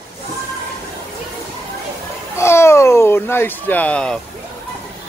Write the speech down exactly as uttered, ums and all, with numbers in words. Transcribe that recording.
Oh, nice job.